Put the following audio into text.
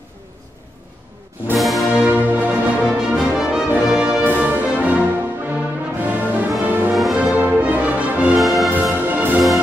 (no speech)